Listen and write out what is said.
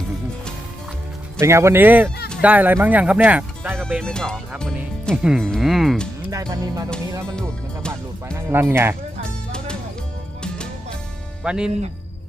เป็นไงวันนี้ได้อะไรมั้งยังครับเนี่ย ได้กระเบนไปสองครับวันนี้ อื้อหือ ได้ปลานินมาตรงนี้แล้วมันหลุดมันสะบัดหลุดไปน่าจะ นั่นไง ปลานิน